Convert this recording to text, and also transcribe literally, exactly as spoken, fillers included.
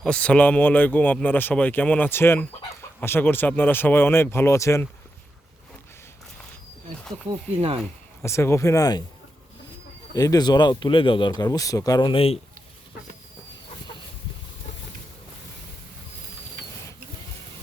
আসসালামু আলাইকুম, আপনারা সবাই কেমন আছেন? আশা করছি আপনারা সবাই অনেক ভালো আছেন। আজ তো কপি নাই। আজকে কফি নাই, এইটা জোড়া তুলে দেওয়া দরকার, বুঝছো? কারণ এই।